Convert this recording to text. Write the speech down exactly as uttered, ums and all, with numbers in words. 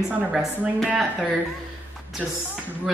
On a wrestling mat, they're just really